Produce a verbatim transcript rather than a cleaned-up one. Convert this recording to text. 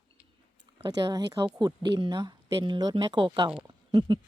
ก็จะให้เขาขุดดินเนาะเป็นรถแมคโครเก่า